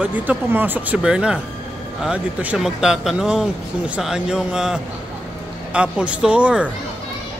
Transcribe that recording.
Dito pumasok si Berna. Dito siya magtatanong kung saan yung Apple Store.